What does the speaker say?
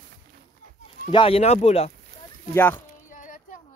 Regarde, il y en a un beau là. Regarde.